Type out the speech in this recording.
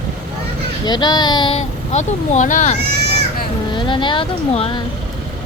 Yuav rau ob tug muam na. Rau neb ob tug muam.